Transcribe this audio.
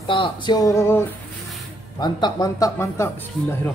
Mantap siot. Mantap, mantap, mantap. Bismillahirrahmanirrahim.